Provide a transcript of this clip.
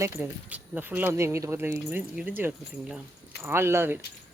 கிடையாது. இந்த ஃபுல்லாக வந்து எங்கள் வீட்டு பக்கத்தில் இடிஞ்சு கிடக்கு பார்த்தீங்களா, ஆள் இல்லாத வீடு.